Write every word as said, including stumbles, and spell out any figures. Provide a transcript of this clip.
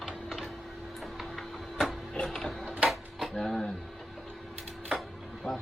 Yan.